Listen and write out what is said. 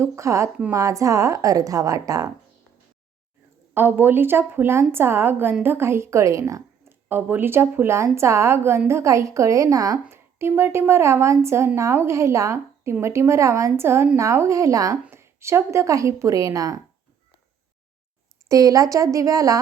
दुःखात माझा अर्धा वाटा. अबोलीच्या फुलांचा गंध काही कळेना, अबोलीच्या फुलांचा गंध काही कळेना, टिंबटिंबरावांचं नाव घ्यायला, टिंबटिंबरावांचं नाव घ्यायला शब्द काही पुरेना. तेलाच्या दिव्याला.